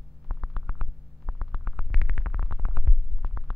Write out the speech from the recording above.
(no speech)